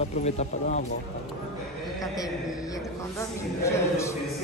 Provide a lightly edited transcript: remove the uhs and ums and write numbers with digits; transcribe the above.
Aproveitar para dar uma volta. Academia do condomínio, gente.